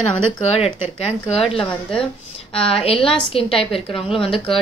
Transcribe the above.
நான் வந்து கர்ட் எடுத்திருக்கேன். கர்டில் வந்து எல்லா ஸ்கின் டைப் இருக்கிறவங்களும் வந்து கர்ட்.